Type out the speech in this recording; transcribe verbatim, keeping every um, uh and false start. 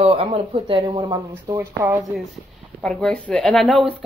So I'm gonna put that in one of my little storage closets by the grace of, and I know it's